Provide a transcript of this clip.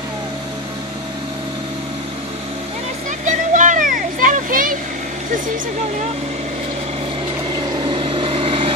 And I stepped in the water. Is that okay? Since these are going out.